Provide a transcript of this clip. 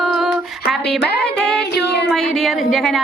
Happy birthday to my dear Jahana.